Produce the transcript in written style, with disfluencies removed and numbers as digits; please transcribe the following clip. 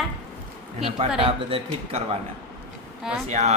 એના પાટા બધા ફિટ કરવાના. પછી આ.